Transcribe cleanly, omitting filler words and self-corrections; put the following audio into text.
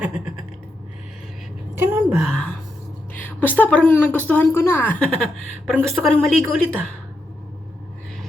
Ganun ba? Basta parang nagustuhan ko na. Parang gusto ko nang maligo ulit ah.